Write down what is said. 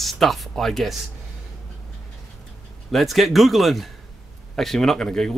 Stuff, I guess. Let's get Googling. Actually, we're not going to Google.